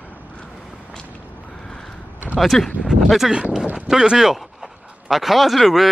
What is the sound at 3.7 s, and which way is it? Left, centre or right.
Speech, centre.